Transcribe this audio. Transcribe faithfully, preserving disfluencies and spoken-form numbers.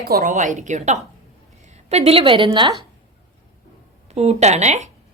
കുറവായിരിക്കും കേട്ടോ. അപ്പം ഇതിൽ വരുന്ന പൂട്ടാണേ.